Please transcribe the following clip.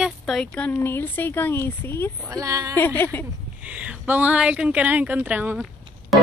Estoy con Nilce y con Isis. Hola. Vamos a ver con qué nos encontramos.